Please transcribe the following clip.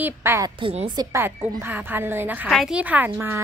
8 ถึง 18 กุมภาพันธ์เลยนะคะ ใครที่ผ่านมา